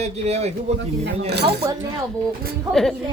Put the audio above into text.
กินแล้วไอ้คือบ่กินนี่มันยัง เขาเบิดแล้วโบกนึงเขากิน